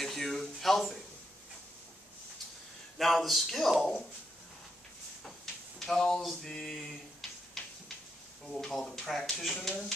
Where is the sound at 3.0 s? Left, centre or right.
Centre.